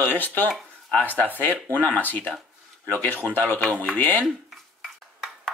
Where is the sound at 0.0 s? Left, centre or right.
Left.